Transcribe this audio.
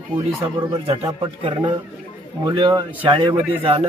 पोलिसाबरोबर झटापट करणं, मुलं शाळेमध्ये जाणं.